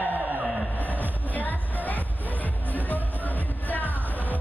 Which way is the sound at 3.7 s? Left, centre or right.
Left.